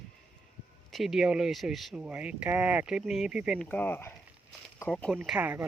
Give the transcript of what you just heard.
ทีเดียวเลยสวยๆค่ะคลิปนี้พี่เพนก็ ขอขนข่าก่อน